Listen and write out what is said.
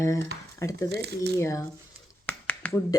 അടുത്തത് ഈ വുഡ്.